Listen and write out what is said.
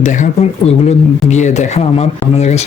দেখার পর ওইগুলো গিয়ে দেখা আমার আপনাদের কাছে।